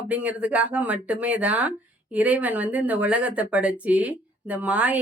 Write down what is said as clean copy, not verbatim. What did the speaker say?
அப்படிங்கிறதுக்காக மட்டுமே தான் இறைவன் வந்து இந்த உலகத்தை படைச்சி இந்த மாயை.